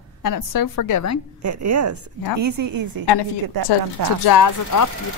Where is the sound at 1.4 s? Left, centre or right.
Right.